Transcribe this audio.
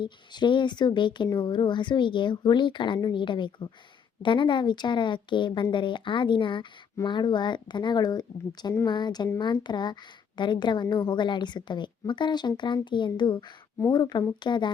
ಶ್ರೇಯಸ್ಸು ಬೇಕೆನ್ನುವವರು ಹಸುವಿಗೆ ಹುರುಳಿಕಾಳನ್ನು ನೀಡಬೇಕು. ದನದ ವಿಚಾರಕ್ಕೆ ಬಂದರೆ ಆ ದಿನ ಮಾಡುವ ದಾನಗಳು ಜನ್ಮ ಜನ್ಮಾಂತರ ದಾರಿದ್ರ್ಯವನ್ನು ಹೋಗಲಾಡಿಸುತ್ತವೆ. ಮಕರ ಸಂಕ್ರಾಂತಿಯಂದು ಮೂರು ಪ್ರಮುಖ.